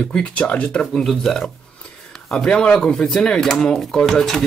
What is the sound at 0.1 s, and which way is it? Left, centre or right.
Speech, centre.